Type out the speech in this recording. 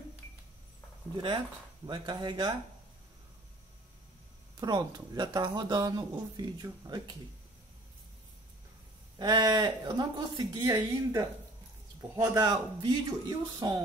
Direto, vai carregar. Pronto, já tá rodando o vídeo aqui. Eu não consegui ainda rodar o vídeo e o som.